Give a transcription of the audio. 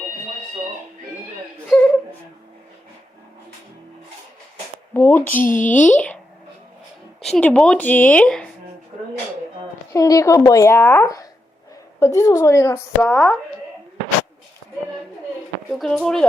뭐지? 신디 뭐지? 신디 그거 뭐야? 어디서 소리 났어? 여기서 소리.